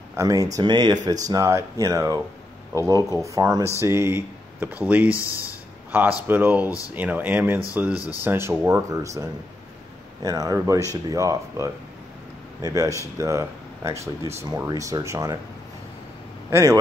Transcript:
I mean, to me, if it's not, you know, a local pharmacy, the police, hospitals, you know, ambulances, essential workers, then, you know, everybody should be off. But maybe I should actually do some more research on it. Anyway.